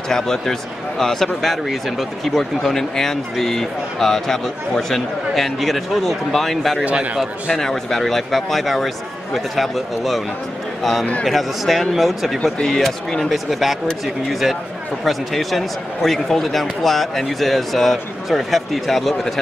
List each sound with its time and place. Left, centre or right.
0.1 s speech: centre
6.8 s a man's voice: right
7.5 s a man's voice: centre
12.5 s speech: centre
13.3 s speech: centre